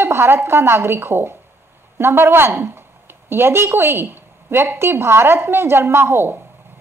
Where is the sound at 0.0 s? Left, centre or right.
Right.